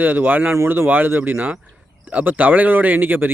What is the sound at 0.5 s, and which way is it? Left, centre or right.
Speech, right.